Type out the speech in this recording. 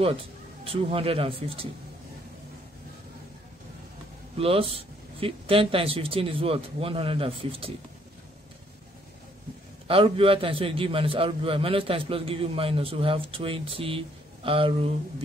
What? 250 plus 10 times 15 is what? 150. RBY times 20 give minus RBY, minus times plus give you minus, so we have 20 RB.